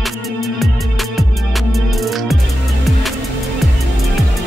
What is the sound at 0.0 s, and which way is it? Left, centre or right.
Music, centre.